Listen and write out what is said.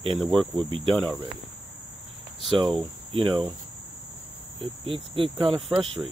And the work would be done already. So, you know, it gets kind of frustrating.